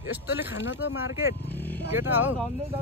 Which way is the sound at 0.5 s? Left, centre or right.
Left.